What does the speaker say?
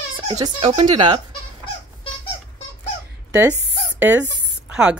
So I just opened it up. This is hog.